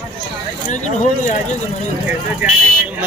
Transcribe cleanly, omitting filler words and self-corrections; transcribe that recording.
लेकिन हो गया।